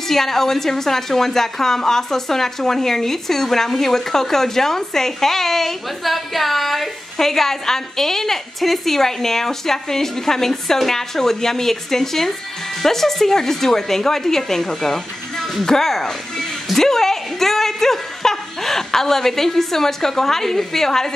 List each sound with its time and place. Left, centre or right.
0.1 s a woman's voice: centre